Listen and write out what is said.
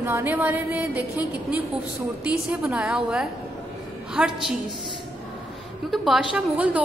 बनाने वाले ने देखें कितनी खूबसूरती से बनाया हुआ है हर चीज़, क्योंकि बादशाह मुग़ल।